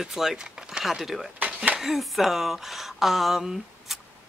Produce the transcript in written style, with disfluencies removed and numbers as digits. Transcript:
It's like, I had to do it. So,